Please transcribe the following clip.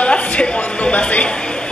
That table is real messy.